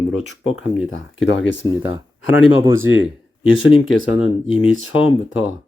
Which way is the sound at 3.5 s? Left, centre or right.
Left.